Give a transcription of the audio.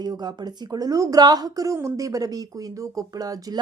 ಉಪಯೋಗ ಪಡಿಸಿಕೊಳ್ಳಲು ಗ್ರಾಹಕರು ಮುಂದೆ ಬರಬೇಕು ಎಂದು ಕೊಪ್ಪಳ ಜಿಲ್ಲಾ.